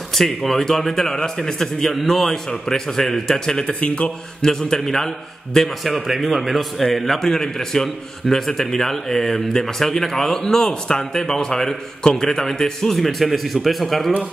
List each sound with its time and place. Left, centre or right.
0.1 s speech: centre
3.8 s a man's voice: left
4.4 s speech: centre
5.9 s a man's voice: centre